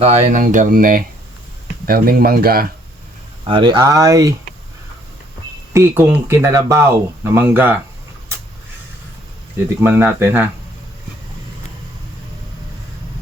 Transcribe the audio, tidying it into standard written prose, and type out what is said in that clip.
Kain ng garne. Garneng mangga. Ari ay tikong kinalabaw na mangga. Titikman na natin ha.